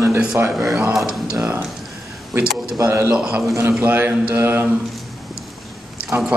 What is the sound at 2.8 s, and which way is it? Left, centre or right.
Speech, right.